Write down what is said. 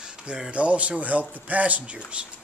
but it also helped the passengers.